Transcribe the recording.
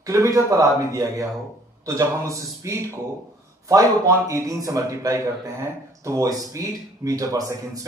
Kilometre per hour में दिया गया हो, तो जब हम उस स्पीड को 5/18 से मल्टीप्लाई करते हैं तो वो स्पीड मीटर पर सेकंड।